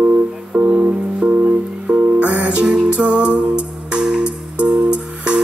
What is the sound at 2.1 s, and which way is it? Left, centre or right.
Music, right.